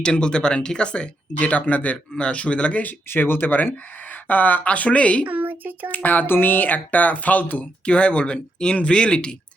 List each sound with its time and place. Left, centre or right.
0.0 s speech: left
2.1 s a man's voice: left
3.1 s speech: left
3.5 s speech: left
4.7 s a man's voice: left
5.3 s speech: right
5.9 s speech: left
6.2 s speech: left